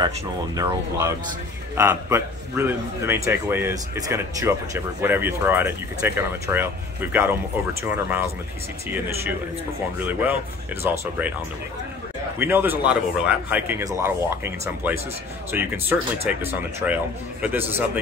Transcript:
Directional and knurled lugs. But really the main takeaway is it's going to chew up whatever you throw at it. You can take it on the trail. We've got over 200 miles on the PCT in this shoe, and it's performed really well. It is also great on the road. We know there's a lot of overlap. Hiking is a lot of walking in some places, so you can certainly take this on the trail, but this is something